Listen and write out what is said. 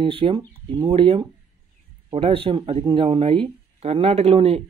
Magnesium, Imodium, potassium అధికంగా ఉన్నాయి. కర్ణాటకలోని